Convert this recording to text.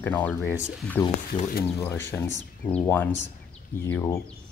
You can always do few inversions once you